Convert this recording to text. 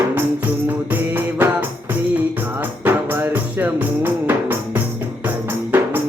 ఉంచుము దేవా నీ ఆత్మవర్షము.